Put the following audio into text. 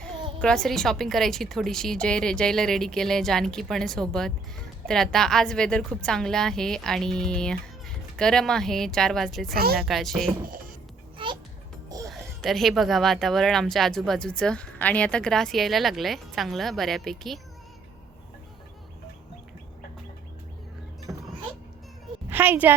Grocery shopping करायची थोडीशी. जयला ready केलं आहे, जानकी पण सोबत. तर आता आज वेदर खूप चांगलं आहे आणि गरम आहे. 4 वाजले संध्याकाळचे. तर हे बघा वातावरण आमच्या आजूबाजूचं. आणि आता ग्रास यायला लागलं आहे चांगलं बऱ्यापैकी. हाय.